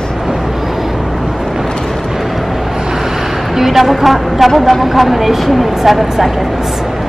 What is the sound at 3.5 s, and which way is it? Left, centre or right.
A woman's voice, centre.